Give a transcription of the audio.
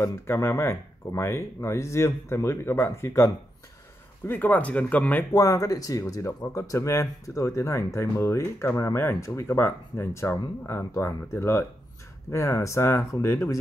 Phần camera máy ảnh của máy nói riêng thay mới vị các bạn khi cần. Quý vị các bạn chỉ cần cầm máy qua các địa chỉ của didongcaocap.vn, chúng tôi tiến hành thay mới camera máy ảnh cho quý vị các bạn nhanh chóng, an toàn và tiện lợi. Khách hàng xa không đến được.